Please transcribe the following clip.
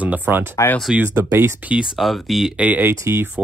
In the front. I also used the base piece of the AAT for